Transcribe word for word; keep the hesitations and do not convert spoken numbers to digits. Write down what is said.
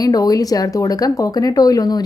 Oil ചേർത്ത് കൊടുക്കാം. Coconut ഓയിലൊന്നും.